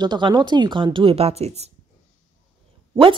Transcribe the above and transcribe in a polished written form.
Don talk am, nothing you can do about it. Wetin.